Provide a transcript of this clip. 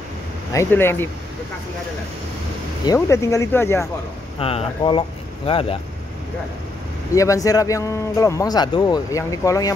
Nah, itulah yang di Bekas nggak ada lagi. Ya udah tinggal itu aja. Kolong. Ah, kolong nggak ada. Nggak ada. Iya, ban serap yang gelombang satu, yang di kolong yang.